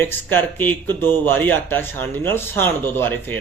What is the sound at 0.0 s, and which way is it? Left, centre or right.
Speech, centre.